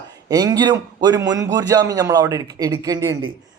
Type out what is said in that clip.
എങ്കിലും ഒരു മുൻകൂർ ജാമ്യം നമ്മൾ അവിടെ എടുക്കേണ്ടതുണ്ട്.